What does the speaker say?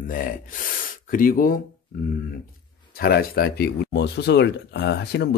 네. 그리고 잘 아시다시피 뭐 수석을 하시는